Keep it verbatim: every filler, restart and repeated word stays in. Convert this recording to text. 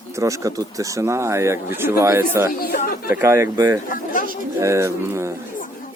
Трошки тут тишина, як відчувається така якби е, м,